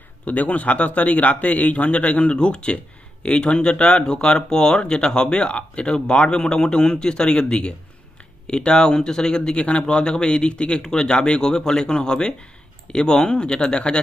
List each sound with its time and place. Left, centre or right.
0.2 s a man's voice: left
2.3 s speech: left